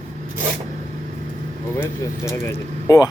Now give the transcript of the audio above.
Говяжья це говядина. О,